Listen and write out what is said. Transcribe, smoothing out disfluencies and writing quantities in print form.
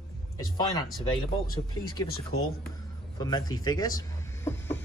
There's finance available, so please give us a call for monthly figures.